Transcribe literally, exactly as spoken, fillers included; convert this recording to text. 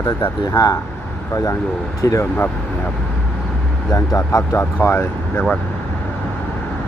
ตั้งแต่ตีห้าก็ยังอยู่ที่เดิมครับนี่ครับ ยังจอดพักจอดคอยเรียกว่า